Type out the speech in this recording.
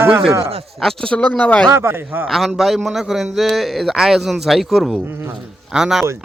বুঝছেন 800 লোক না ভাই? এখন ভাই মনে করেন যে আয়োজন যাই করবো এখন।